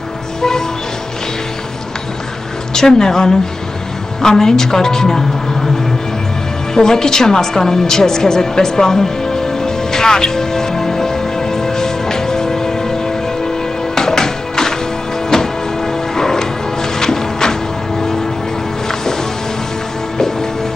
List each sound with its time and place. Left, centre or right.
0.4 s music: centre
2.7 s a woman's voice: centre
6.7 s music: centre
13.9 s music: centre
20.2 s music: centre